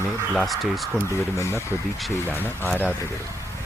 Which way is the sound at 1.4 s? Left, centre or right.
Left.